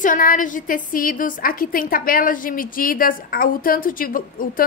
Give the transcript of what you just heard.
Dicionários de tecidos, aqui tem tabelas de medidas, o tanto